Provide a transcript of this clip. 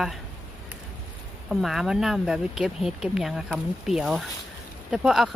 เอาหมามานำแบบไปเก็บเห็ดเก็บหยังอะค่ะ มันเปลี่ยว แต่พอเอา